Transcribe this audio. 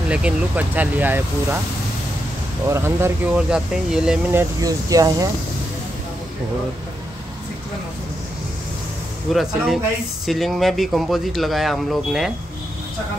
लेकिन लुक अच्छा लिया है पूरा। और अंदर की ओर जाते हैं, ये लेमिनेट यूज़ किया है और पूरा सीलिंग में भी कंपोजिट लगाया हम लोग ने।